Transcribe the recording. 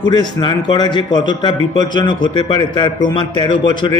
পুকুরে স্নান করা যে কতটা বিপজ্জনক হতে পারে তার প্রমাণ 13 বছরের।